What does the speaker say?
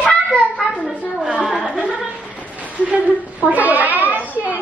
他怎么说我？我谢。